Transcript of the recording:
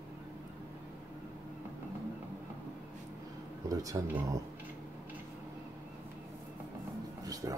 We'll do 10 more. Just the